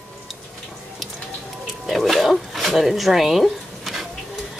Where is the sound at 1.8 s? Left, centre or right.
Centre.